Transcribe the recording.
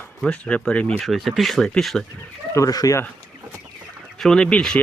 Бачите, вже перемішуються. Пішли, пішли. Добре, що вони більші.